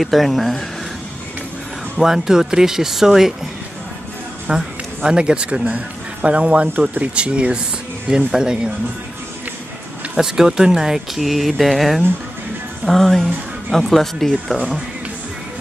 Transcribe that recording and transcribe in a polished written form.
Later na. 1, 2, 3, Shisui. Ha? Ah, nagets ko na. Parang 1, 2, 3 cheese. Yun pala yun. Let's go to Nike then. Ay, ang class dito.